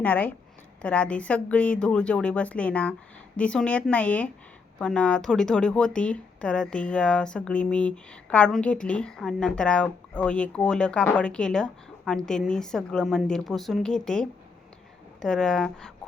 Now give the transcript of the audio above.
आहे. तर आधी सगळी धूळ जेवढी बसली ना, दिसून येत नाही आहे, पण थोडी थोडी होती, तर ती सगळी मी काढून घेतली आणि नंतर एक ओलं कापड केलं आणि त्यांनी सगळं मंदिर पुसून घेते. तर.